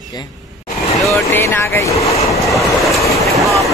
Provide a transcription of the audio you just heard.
लो train आ गई।